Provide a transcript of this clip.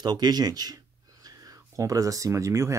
Tá ok, gente? Compras acima de R$ 1.000.